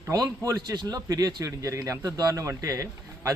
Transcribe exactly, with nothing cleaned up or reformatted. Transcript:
Town police స్టేషన్లో ఫిర్యాదు చేయడం జరిగింది. ఎంత దారుణం అంటే అది.